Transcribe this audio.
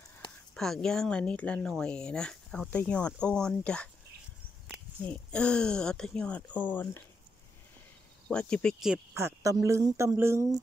ผักอย่างละนิดละหน่อยนะ เอาแต่ยอดอ่อนจ้ะ นี่ เอาแต่ยอดอ่อน ว่าจะไปเก็บผักตำลึง ตำลึง